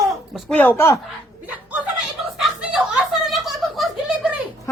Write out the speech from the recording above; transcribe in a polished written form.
Mas kuyaw ka. Bisag unsa man imong stocks ninyo? Asa na nako imong cost delivery?